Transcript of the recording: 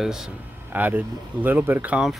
Added a little bit of